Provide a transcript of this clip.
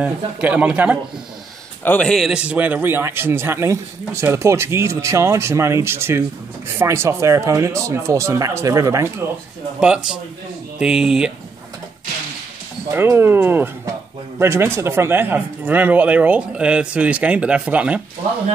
Get them on the camera. Over here, this is where the real action's happening. So the Portuguese were charged and managed to fight off their opponents and force them back to the riverbank. But the regiments at the front there, I remember what they were all through this game, but I've forgotten now.